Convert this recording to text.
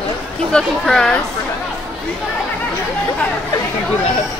He's looking for us.